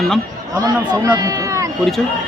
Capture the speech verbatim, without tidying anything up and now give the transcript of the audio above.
নাম? আমার নাম সোমনাথ মিত্র। পরিচয়?